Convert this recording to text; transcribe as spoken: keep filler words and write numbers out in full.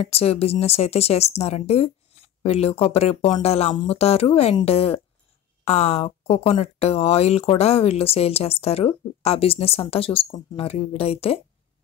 Business అయితే చేస్తున్నారండి. వీళ్ళు కొబ్బరి బొండాలు అమ్ముతారు అండ్ ఆ కోకోనట్ ఆయిల్ కూడా వీళ్ళు సేల్ చేస్తారు. ఆ బిజినెస్ అంతా చూసుకుంటున్నారు ఈవిడైతే.